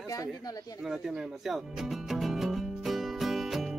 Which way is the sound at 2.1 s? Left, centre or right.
Centre.